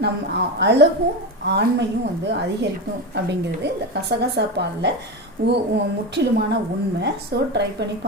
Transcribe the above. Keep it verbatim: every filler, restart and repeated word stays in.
நம் அழகும் ஆண்மையும் வந்து அதிகரிக்கும் அப்படிங்கிறது இந்த கசகசா பாலில் முற்றிலுமான உண்மை. ஸோ ட்ரை பண்ணி.